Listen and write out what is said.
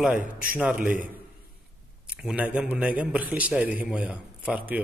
Qulay, tushunarli. Bundaygan, bundaygan bir xil ishlaydi himoya, farqi yo'q.